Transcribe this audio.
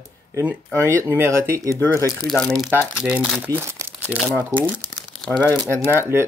Un hit numéroté et deux recrues dans le même pack de MVP. C'est vraiment cool. On va maintenant le